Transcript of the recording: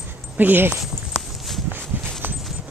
Maggie, hey.